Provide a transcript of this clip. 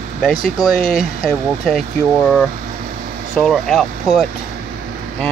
Basically, it will take your solar output.